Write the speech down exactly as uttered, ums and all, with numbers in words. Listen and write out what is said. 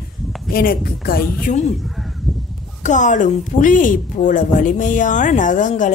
எனக்கு கையும் காலும் புலியைப் போல வலிமையான நகங்களை.